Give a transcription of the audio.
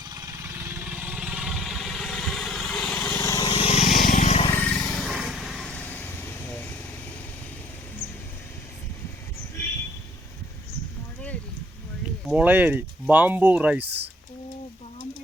മുളയരി, bamboo rice.